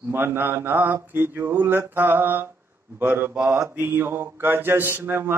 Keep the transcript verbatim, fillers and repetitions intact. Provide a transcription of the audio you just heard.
मनाना फिजूल था, बर्बादियों का जश्न।